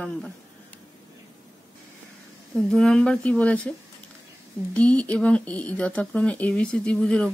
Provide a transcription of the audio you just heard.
তো 2 নম্বর কি বলেছে? ডি এবং ই যথাক্রমে এবিসি ত্রিভুজের।